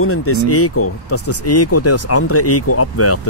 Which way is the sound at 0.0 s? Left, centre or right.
Left.